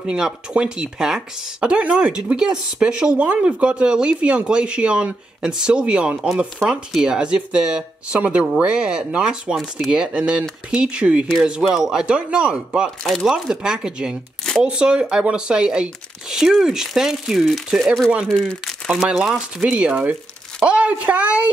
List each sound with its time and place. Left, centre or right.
0.0 s speech: centre
13.0 s speech: centre